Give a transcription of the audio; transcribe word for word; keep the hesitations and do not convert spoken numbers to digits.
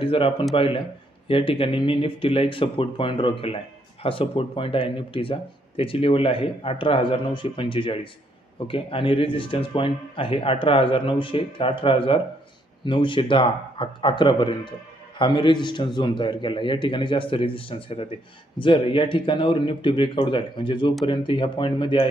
जर आपण पाहिलं, या ठिकाणी मी निफ्टीला एक support point draw केला आहे. हा सपोर्ट पॉईंट आहे निफ्टीचा, त्याची लेवल आहे अठरा हजार नऊशे पंचेचाळीस. ओके, आणि रेझिस्टन्स पॉईंट आहे अठरा हजार नऊशे ते अठरा हजार नऊशे दहा अकरापर्यंत. हा मी रेझिस्टन्स झोन तयार केला. या ठिकाणी जास्त रेझिस्टन्स येतात ते. जर या ठिकाणावर निफ्टी ब्रेकआउट झाली, म्हणजे जोपर्यंत ह्या पॉईंटमध्ये आहे.